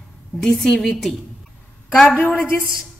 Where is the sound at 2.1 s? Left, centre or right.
Left.